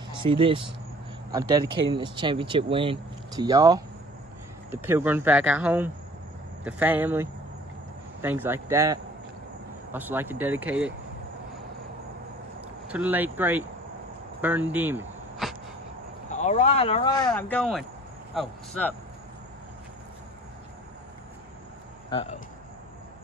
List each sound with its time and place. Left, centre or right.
0.2 s speech: centre
12.8 s speech: centre
16.3 s speech: left
17.3 s speech: centre
22.1 s speech: centre